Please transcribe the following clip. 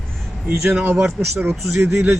İyicene abartmışlar, 37 ile.